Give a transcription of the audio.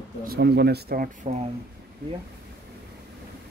So I'm gonna start from here.